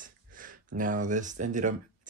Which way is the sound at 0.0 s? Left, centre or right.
Right.